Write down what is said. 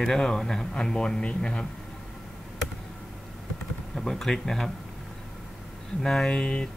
นะครับ อันบนนี้นะครับ ดับเบิลคลิกนะครับ ใน